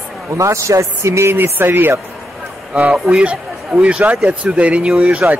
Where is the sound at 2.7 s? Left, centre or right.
Right.